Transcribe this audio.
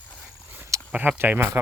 ประทับใจมากครับ